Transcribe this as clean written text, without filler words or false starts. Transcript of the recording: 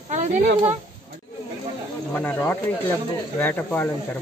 మన rotary club Vetapalem.